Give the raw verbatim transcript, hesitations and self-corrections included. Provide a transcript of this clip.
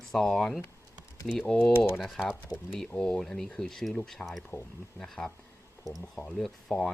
ษร ลีโอนะครับ ผมลีโออันนี้คือชื่อลูกชายผมนะครับ ผมขอเลือกฟอนต์